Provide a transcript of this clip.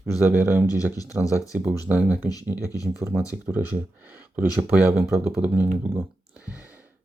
Już zawierają gdzieś jakieś transakcje, bo już znają jakieś informacje, które się pojawią prawdopodobnie niedługo.